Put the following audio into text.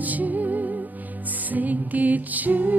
主，聖潔主。